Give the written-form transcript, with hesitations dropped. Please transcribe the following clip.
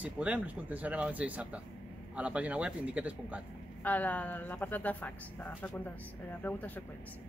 Si podem, les contestarem abans de dissabte. A la pàgina web indiquetes.cat. A l'apartat de FAQs, de preguntes freqüents.